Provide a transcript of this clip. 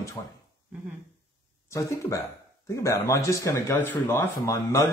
20. Mm-hmm. So think about it. Think about it. Am I just going to go through life and my